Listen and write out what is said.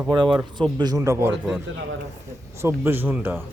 তারপরে আবার 24 ঘন্টা পর পর, 24 ঘন্টা।